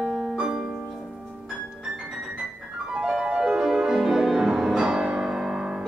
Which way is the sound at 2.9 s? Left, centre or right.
Centre.